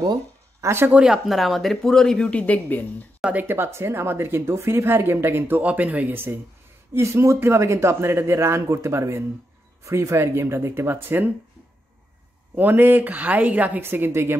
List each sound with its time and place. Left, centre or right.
0.6 s speech: right
0.9 s speech: centre; by 3.1 s left
3.4 s speech: right
5.6 s speech: right
6.9 s speech: right
12.5 s speech: right